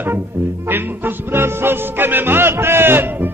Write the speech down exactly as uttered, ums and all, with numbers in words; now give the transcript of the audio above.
En tus brazos que me maten.